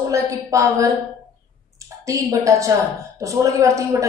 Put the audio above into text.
16 की पावर 3/4, तो 16 की पावर 3 बटा।